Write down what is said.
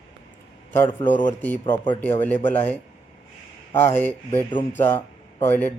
Third फ्लोअरवरती ही property available आहे. हा आहे बेडरूमचा टॉयलेट.